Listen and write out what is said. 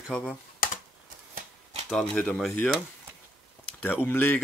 Cover. Dann hätte mer hier der Umleger.